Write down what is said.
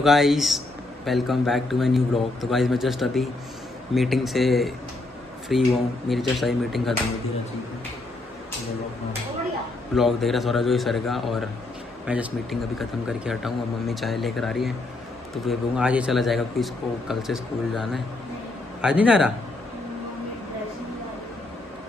Guys, welcome back to my new vlog. तो guys मैं just अभी मीटिंग से फ्री हुआ हूँ, मेरी जस्ट अभी मीटिंग खत्म हुई थी। व्लॉग देख रहा सौरभ जो सर का, और मैं जस्ट मीटिंग अभी ख़त्म करके हटा हूँ। और मम्मी चाय लेकर आ रही है, तो फिर बोलूँगा आज ही चला जाएगा क्योंकि इसको कल से स्कूल जाना है। आज नहीं जा रहा?